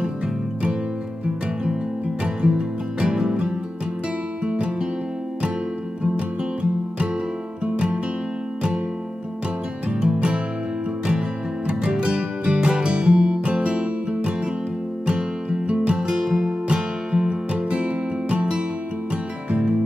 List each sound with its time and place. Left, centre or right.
2.2 s music: right
6.1 s music: right
9.9 s music: right
16.0 s music: centre